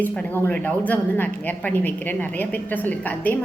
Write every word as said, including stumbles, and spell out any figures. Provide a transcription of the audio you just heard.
பண்ணுங்கள். உங்களோட டவுட்ஸை வந்து நான் கிளியர் பண்ணி வைக்கிறேன். நிறைய பேர்கிட்ட சொல்லியிருக்கேன். அதே.